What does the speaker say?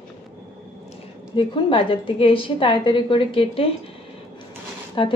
দেখুন, বাজার থেকে এসে তাড়াতাড়ি করে কেটে তাতে।